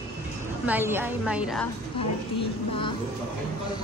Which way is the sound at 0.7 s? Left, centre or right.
Centre.